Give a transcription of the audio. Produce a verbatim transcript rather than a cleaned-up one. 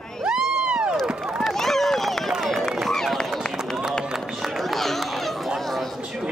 One run, two.